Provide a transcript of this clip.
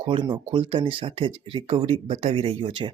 ખોળનો ખુલતાની સાથે જ રિકવરી બતાવી રહ્યો છે.